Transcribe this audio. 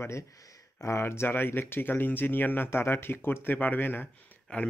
পারে, আর যারা electrical engineer না তারা ঠিক করতে পারবে না। আর।